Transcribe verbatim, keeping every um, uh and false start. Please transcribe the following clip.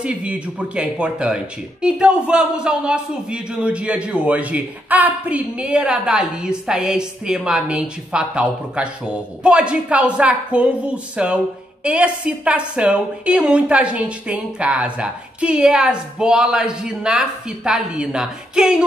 Esse vídeo porque é importante. Então vamos ao nosso vídeo no dia de hoje. A primeira da lista é extremamente fatal para o cachorro. Pode causar convulsão, excitação e muita gente tem em casa, que é as bolas de naftalina. Quem